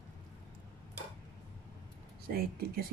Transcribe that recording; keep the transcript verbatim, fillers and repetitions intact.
Excited kasi.